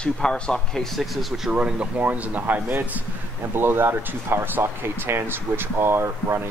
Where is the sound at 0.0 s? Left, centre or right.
Centre.